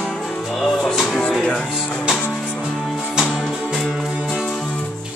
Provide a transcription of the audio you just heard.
Excuse me, guys.